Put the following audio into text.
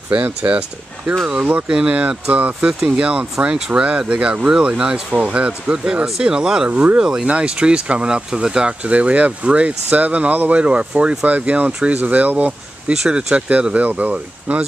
Fantastic. Here we're looking at 15-gallon Frank's Red. They got really nice full heads. Good value. Hey, we're seeing a lot of really nice trees coming up to the dock today. We have grade 7 all the way to our 45-gallon trees available. Be sure to check that availability. Now, as